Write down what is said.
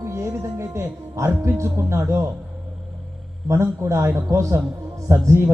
ఏ విధంగా అయితే అర్పించుకున్నాడో మనం కూడా ఆయన కోసం సజీవ.